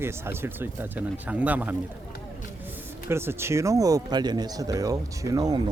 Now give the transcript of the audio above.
사실 수 있다 저는 장담합니다. 그래서 치유농업 관련해서도요, 치유농업.